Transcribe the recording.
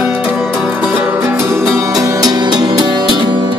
(no speech)